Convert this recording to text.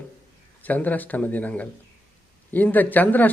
சந்திராஷ்டம தினங்கள். இந்த.